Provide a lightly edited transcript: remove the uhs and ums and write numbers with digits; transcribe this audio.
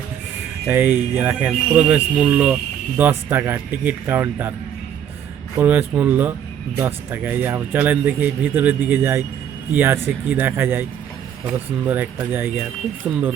এই যে দেখেন, প্রবেশ মূল্য 10 টাকা, টিকিট কাউন্টার, প্রবেশ মূল্য 10 টাকা। এই যে চলেন দেখি ভিতরের দিকে যাই, কি আছে কি দেখা যায়। কত সুন্দর একটা জায়গা, খুব সুন্দর।